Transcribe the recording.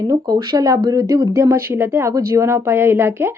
ಕೌಶಲ್ಯಾಭಿವೃದ್ಧಿ, ಉದ್ಯಮಶೀಲತೆ ಹಾಗೂ ಜೀವನೋಪಾಯ ಇಲಾಖೆ.